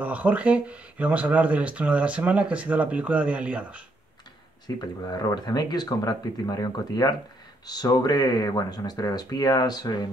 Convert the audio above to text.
A Jorge y vamos a hablar del estreno de la semana, que ha sido la película de Aliados. Sí, película de Robert Zemeckis con Brad Pitt y Marion Cotillard sobre, bueno, es una historia de espías.